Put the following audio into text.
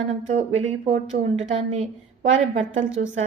వెలిగిపోతూ ఉండటాన్ని వారి భర్తలు చూశారు.